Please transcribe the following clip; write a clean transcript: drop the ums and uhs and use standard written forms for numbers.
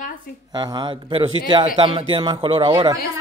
Ajá, pero sí tiene más color ahora.